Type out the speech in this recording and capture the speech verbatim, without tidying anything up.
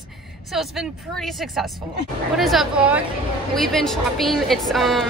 So it's been pretty successful. What is up, vlog? We've been shopping. It's um.